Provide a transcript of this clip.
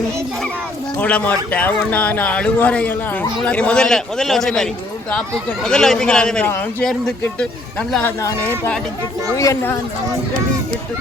முளமொட்டை ஒன்னா நாள் உரையெல்லாம். முதல்ல வச்ச மாதிரி. காப்பு கட்டி முதல்ல வைப்பீங்களா அதே மாதிரி? சேர்ந்துக்கிட்டு நல்லா நானே பாடிக்கிட்டு என்ன சொல்லிக்கிட்டு.